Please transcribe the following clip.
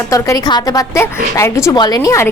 তরকারি খাওয়াতে পারতে, তাই কিছু বলেনি। আর।